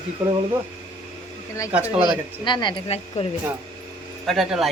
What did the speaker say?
কি করে বলো তো? কাঁচকলা দেখাচ্ছে। না না, এটা লাইক করবে। হ্যাঁ, এটা একটা লাইক।